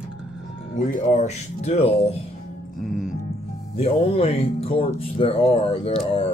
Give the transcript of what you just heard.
We are still the only courts there are.